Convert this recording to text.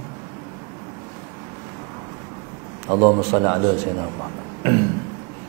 Allahumma salli ala sayyidina Muhammad.